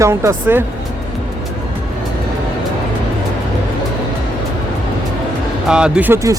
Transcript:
Count আছে। 230।